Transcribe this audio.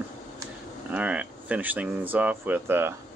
Alright, finish things off with a